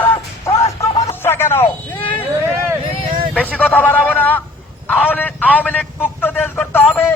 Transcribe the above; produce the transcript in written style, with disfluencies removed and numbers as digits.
স্বরাষ্ট্র উপদেষ্টা কেন? বেশি কথা বাড়াবো না। আওয়ামী লীগ মুক্ত দেশ করতে হবে।